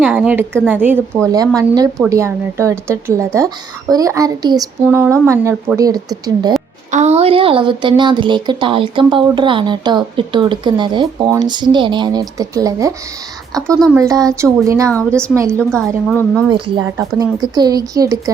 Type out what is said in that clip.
ഞാൻ എടുക്കുന്നത് ഇതുപോലെ മഞ്ഞൾപ്പൊടിയാണ് കേട്ടോ എടുത്തിട്ടുള്ളത്. ഒരു അര ടീസ്പൂണോളം മഞ്ഞൾപ്പൊടി എടുത്തിട്ടുണ്ട്. ആ ഒരു അളവ് തന്നെ അതിലേക്ക് ടാൽക്കം പൗഡറാണ് കേട്ടോ ഇട്ട് കൊടുക്കുന്നത്. പോൺസിൻ്റെയാണ് ഞാൻ എടുത്തിട്ടുള്ളത്. അപ്പോൾ നമ്മളുടെ ആ ചൂലിന് ആ ഒരു സ്മെല്ലും കാര്യങ്ങളും ഒന്നും വരില്ല കേട്ടോ. അപ്പോൾ നിങ്ങൾക്ക് കഴുകിയെടുക്കേണ്ട.